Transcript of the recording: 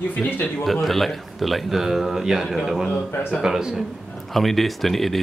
You finished the dewormer The light, the light. The one, the parasite. How many days? 28 days.